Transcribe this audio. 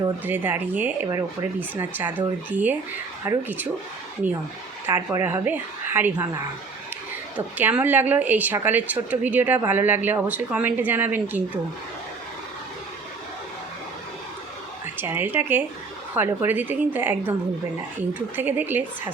রোদ্রে দাঁড়িয়ে এবার ওপরে বিছানার চাদর দিয়ে আরও কিছু নিয়ম, তারপরে হবে হাঁড়ি ভাঙা। তো কেমন লাগলো এই সকালের ছোট্ট ভিডিওটা? ভালো লাগলে অবশ্যই কমেন্টে জানাবেন কিন্তু, আর চ্যানেলটাকে ফলো করে দিতে কিন্তু একদম ভুলবেন না। ইউটিউব থেকে দেখলে।